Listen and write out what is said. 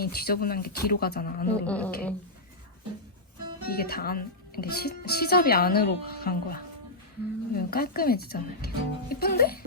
지저분한 게 뒤로 가잖아, 안으로 이렇게. 이게 다 이게 시접이 안으로 간 거야. 그러면 깔끔해지잖아, 이렇게. 이쁜데?